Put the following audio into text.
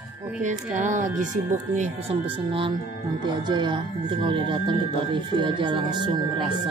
Oke, sekarang lagi sibuk nih pesen-pesenan. Nanti aja ya, nanti kalau udah datang kita review aja langsung rasa.